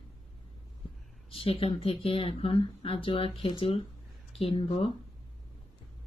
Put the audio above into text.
সেখান থেকে এখন আজোয়া খেজুর কিনবো।